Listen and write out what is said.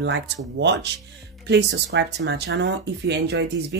Like to watch. Please subscribe to my channel if you enjoyed this video.